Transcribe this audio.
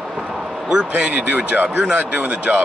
We're paying you to do a job. You're not doing the job.